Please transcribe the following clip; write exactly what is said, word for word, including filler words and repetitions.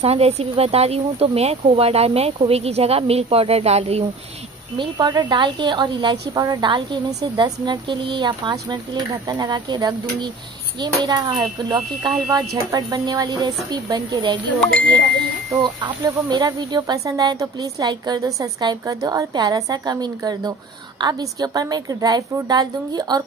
आसान रेसिपी बता रही हूँ। तो मैं खोवा डाल मैं खोवे की जगह मिल्क पाउडर डाल रही हूँ। मिल्क पाउडर डाल के और इलायची पाउडर डाल के मैं इसे दस मिनट के लिए या पाँच मिनट के लिए ढक्कन लगा के रख दूँगी। ये मेरा लौकी का हलवा झटपट बनने वाली रेसिपी बन के रेडी हो गई है। तो आप लोगों को मेरा वीडियो पसंद आए तो प्लीज़ लाइक कर दो, सब्सक्राइब कर दो और प्यारा सा कमेंट कर दो। अब इसके ऊपर मैं एक ड्राई फ्रूट डाल दूँगी और।